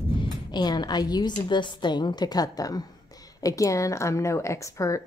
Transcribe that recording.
And I use this thing to cut them. Again, I'm no expert.